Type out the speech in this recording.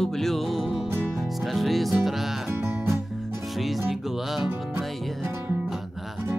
Люблю, скажи с утра, в жизни главное она.